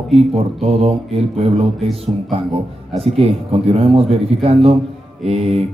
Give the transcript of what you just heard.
Y por todo el pueblo de Sumpango. Así que continuemos verificando.